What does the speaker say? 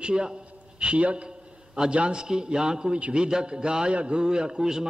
Šijak, Ađanski, Janković, Vidak, Gaja, Gruja, Kuzma.